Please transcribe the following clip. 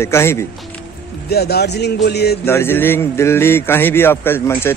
कहीं भी, दार्जिलिंग बोलिए, दार्जिलिंग, दिल्ली, कहीं भी आपका मन चाहे।